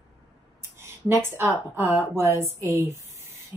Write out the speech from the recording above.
Next up was a